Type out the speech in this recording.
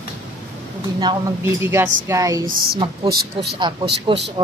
Hindi na ako magbibigas, guys. Magkuskus, kuskus.